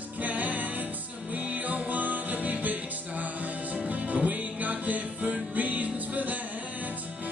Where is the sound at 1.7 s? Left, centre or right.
Right.